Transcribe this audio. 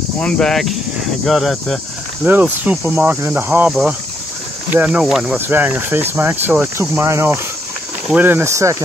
One bag I got at the little supermarket in the harbor. There no one was wearing a face mask, so I took mine off within a second.